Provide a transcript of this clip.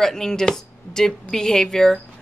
Threatening behavior.